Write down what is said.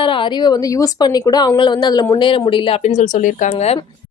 அறிவை வந்து யூஸ் பண்ணி கூட அவங்களால வந்து அதில் முன்னேற முடியல அப்படின்னு சொல்லியிருக்காங்க.